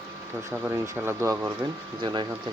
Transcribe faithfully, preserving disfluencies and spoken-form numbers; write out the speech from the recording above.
তো সকলে ইনশাল্লাহ দোয়া করবেন যেন এখান থেকে।